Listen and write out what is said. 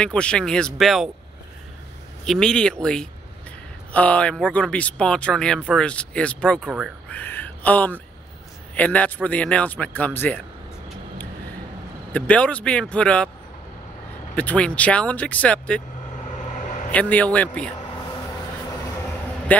Relinquishing his belt immediately, and we're going to be sponsoring him for his pro career. And that's where the announcement comes in. The belt is being put up between Challenge Accepted and the Olympian.